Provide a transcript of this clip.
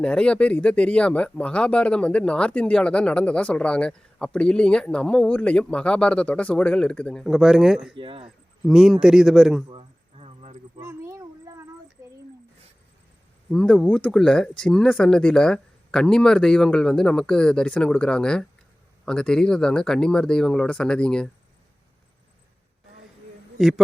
நிறைய பேர் இதை தெரியாமல் மகாபாரதம் வந்து நார்த் இந்தியாவில் தான் நடந்ததாக சொல்கிறாங்க. அப்படி இல்லைங்க, நம்ம ஊர்லேயும் மகாபாரதத்தோட சுவடுகள் இருக்குதுங்க. அங்கே பாருங்க, மீன் தெரியுது பாருங்க. இந்த ஊத்துக்குள்ள சின்ன சன்னதியில் கன்னிமார் தெய்வங்கள் வந்து நமக்கு தரிசனம் கொடுக்குறாங்க. அங்கே தெரியுறதாங்க கன்னிமார் தெய்வங்களோட சன்னதிங்க. இப்போ.